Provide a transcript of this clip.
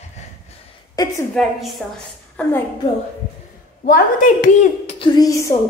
It's very sus. I'm like, bro, why would they be three so